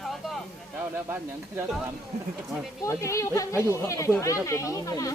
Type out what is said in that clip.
เจ้าแล้วบ้านหยังเจ้าถาม ผู้ที่อยู่ข้าง เขาอยู่อำเภอเดี๋ยวผม